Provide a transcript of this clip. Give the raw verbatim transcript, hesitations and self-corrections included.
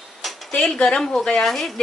तेल गरम हो गया है।